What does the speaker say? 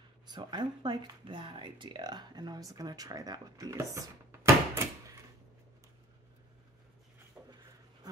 So I like that idea, and I was gonna try that with these.